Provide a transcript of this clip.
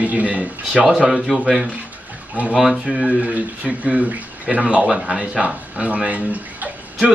一点点小小的纠纷，我刚刚去跟他们老板谈了一下，让他们就。